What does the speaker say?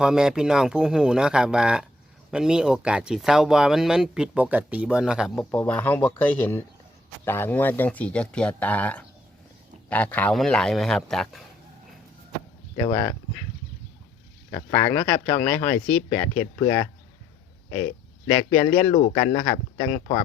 พ่อแม่พี่น้องผู้ฮู้เนาะครับ ว่ามันมีโอกาสสิเซาบ่มันผิดปกติบ่เนาะครับเพราะว่าเฮาบ่เคยเห็น ตางัวจังสีจักเทียตาขาวมันหลายไหมครับจาก แต่ว่า ก็ฝากเนาะครับ ช่องนายห้อย48เฮ็ดเพื่อ แลกเปลี่ยนเรียนรู้กันนะครับ จังพอ